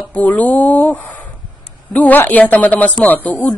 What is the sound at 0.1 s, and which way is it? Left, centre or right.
Speech, left.